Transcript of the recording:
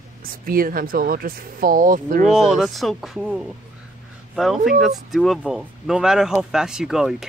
Speed and time, so we'll just fall through this. Whoa, that's so cool. But I don't think that's doable. No matter how fast you go, you can't.